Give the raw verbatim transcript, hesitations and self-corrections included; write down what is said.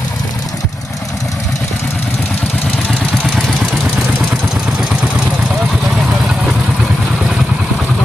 (no speech)